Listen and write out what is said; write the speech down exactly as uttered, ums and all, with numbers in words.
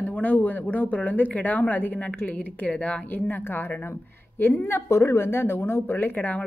அந்த உணவு உணவுப் பொருள் வந்து கெடாமல் அதிக நாட்கள் இருக்கிறதா, என்ன காரணம், என்ன பொருள் வந்து அந்த உணவுப் பொருளை கெடாமல்.